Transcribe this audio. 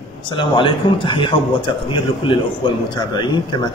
السلام عليكم، تحية حب وتقدير لكل الأخوة المتابعين. كما.